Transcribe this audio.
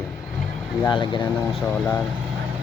Nilalagyan na ng solar.